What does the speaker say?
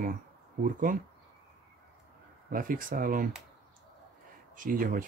A hurkon, lefixálom, és így, ahogy